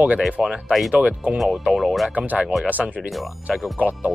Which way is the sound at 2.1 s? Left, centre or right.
Right.